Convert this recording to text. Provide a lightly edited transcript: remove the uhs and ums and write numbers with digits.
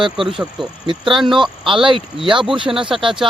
करू शकतो. मित्रांनो, अलाइट या बुरशीनाशकाच्या.